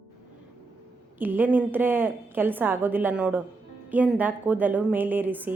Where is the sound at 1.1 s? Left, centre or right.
Centre.